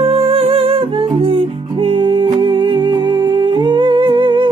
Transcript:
Heavenly peace.